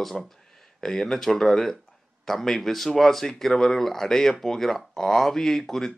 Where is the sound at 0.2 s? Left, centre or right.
Centre.